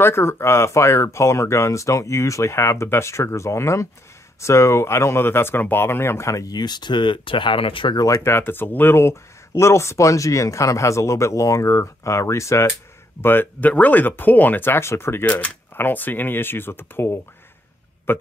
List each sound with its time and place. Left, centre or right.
0.0 s speech: left
6.5 s speech: left
7.9 s speech: left
8.2 s speech: left
13.2 s speech: left
15.2 s speech: left